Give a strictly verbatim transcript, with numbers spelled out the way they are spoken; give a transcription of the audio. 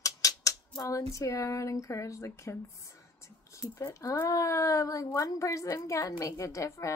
Volunteer and encourage the kids to keep it up. Like, one person can make a difference.